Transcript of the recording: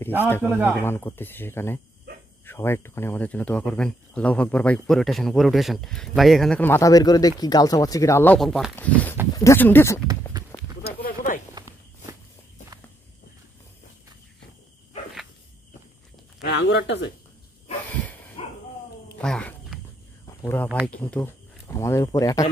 ব্রিজটা নির্মাণ করতেছে সেখানে। সবাই একটুখানি আমাদের জন্য দোয়া করবেন। আল্লাহু আকবার। ভাই উপরে উঠেছেন, উপরে উঠেছেন ভাই। এখানে এখন মাথা বের করে দেখ কি গাল চাপাচ্ছে কিনা। আল্লাহু আকবার। উঠেছেন, উঠেছেন। কোথায় কোথায় কোথায়? ভাই আঙ্গুর আটটা আছে ভাইয়া। ওরা ভাই কিন্তু আমাদের উপর অ্যাটাক।